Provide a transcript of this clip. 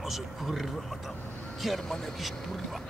Może kurwa ma tam kierman jakiś kurwa.